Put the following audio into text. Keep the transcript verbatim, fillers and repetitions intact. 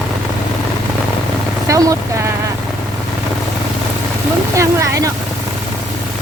เช้าหมดกะ บ่มีหยังหลายเนาะ.